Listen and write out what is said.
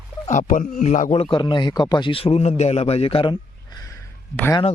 आपण लागवड करणं हे कपाशी सोडूनच द्यायला पाहिजे, कारण भयानक.